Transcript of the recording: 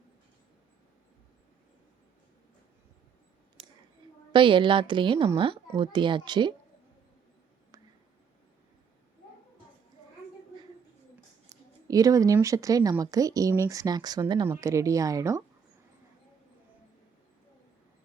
இப்போ எல்லாத்துலேயும் நம்ம ஊற்றியாச்சு. 20 நிமிஷத்துலேயே நமக்கு ஈவினிங் ஸ்நாக்ஸ் வந்து நமக்கு ரெடி ஆகிடும்.